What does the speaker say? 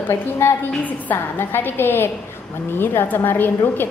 ไปที่หน้าที่ 23 นะคะเด็กๆ วันนี้เราจะมาเรียนรู้เกี่ยว